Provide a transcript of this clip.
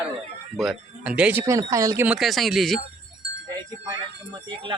बरं, आणि द्यायची फायनल किंमत काय सांगितली याची? द्यायची फायनल किंमत 1 लाख.